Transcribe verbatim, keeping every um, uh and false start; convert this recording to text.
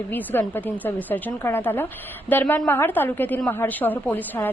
वीस गणपतींचं विसर्जन करण्यात आलं. दरम्यान, महाड तालुक्यातील महाड शहर पोलीस ठाण्यात.